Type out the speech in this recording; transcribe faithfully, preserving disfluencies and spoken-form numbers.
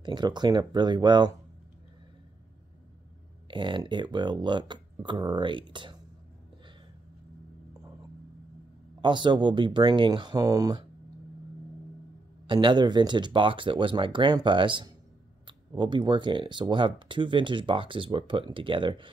I think it'll clean up really well and it will look great. Also, we'll be bringing home another vintage box that was my grandpa's. We'll be working, so we'll have two vintage boxes we're putting together.